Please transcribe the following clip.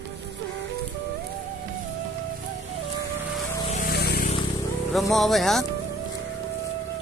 र म अब यहाँ।